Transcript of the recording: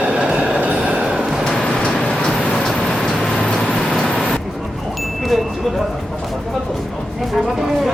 근데 지금 내가 다 똑같거든요.